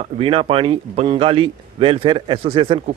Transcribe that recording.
Veenapani Bengali welfare association.